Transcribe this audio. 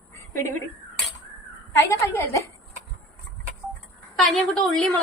പിടി പിടി. കഴിഞ്ഞ കഴിഞ്ഞല്ലേ? തനിയെ കൂട്ടം ഉള്ളി.